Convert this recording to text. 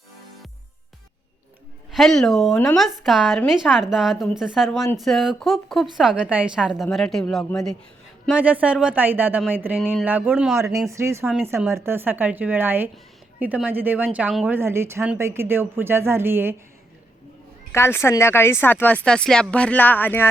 Hello, नमस्कार, मी शारदा. तुमचं सर्वांचं खूप खूप स्वागत आहे शारदा मराठी ब्लॉगमध्ये. माझ्या सर्व ताई, दादा, मैत्रिणींना गुड मॉर्निंग, श्री स्वामी समर्थ. सकाळची वेळ आहे. इथं माझी देवांची आंघोळ झाली, छानपैकी देवपूजा झाली आहे. काल संध्याकाळी 7 वाजता स्लॅब भरला आणि.